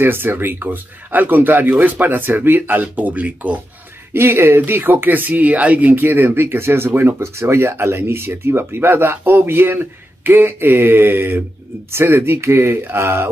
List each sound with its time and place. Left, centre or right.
0.0 s speech: right
4.1 s speech: right